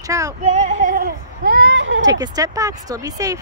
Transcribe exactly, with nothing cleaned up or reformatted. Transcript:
Ciao. Take a step back, still be safe.